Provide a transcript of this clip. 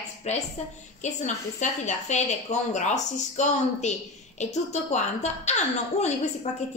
AliExpress che sono acquistati da Fede con grossi sconti e tutto quanto, hanno uno di questi pacchettini.